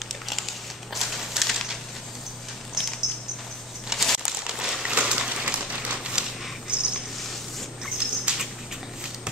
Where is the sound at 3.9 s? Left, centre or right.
Centre.